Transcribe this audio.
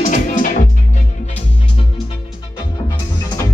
(no speech)